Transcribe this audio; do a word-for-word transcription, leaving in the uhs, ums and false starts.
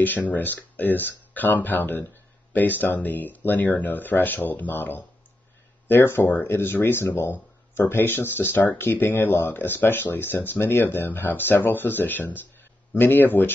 Risk is compounded based on the linear no threshold model. Therefore, it is reasonable for patients to start keeping a log, especially since many of them have several physicians, many of which